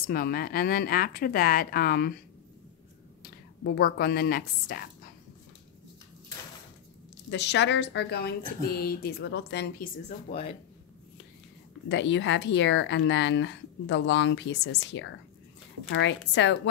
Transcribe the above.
Moment, and then after that, we'll work on the next step. The shutters are going to be these little thin pieces of wood that you have here, and then the long pieces here. All right, so